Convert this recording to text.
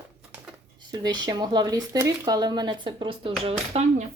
Сюди ще могла влізти рибка, але в мене це просто вже остання.